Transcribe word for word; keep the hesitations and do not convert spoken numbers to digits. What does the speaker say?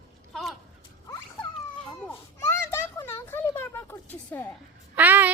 মা দেখো না, খালি বারবার করতেছে। আয়।